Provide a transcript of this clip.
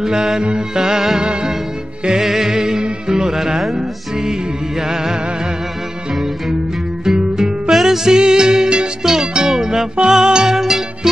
Planta que implorará ansía. Persisto con afán.